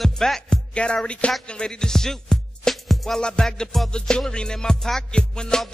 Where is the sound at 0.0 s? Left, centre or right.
Centre.